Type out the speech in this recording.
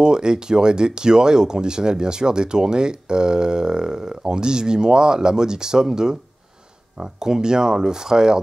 Et qui aurait, au conditionnel bien sûr, détourné en 18 mois la modique somme de combien le frère.